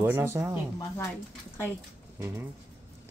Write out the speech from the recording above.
Yuav no xwb.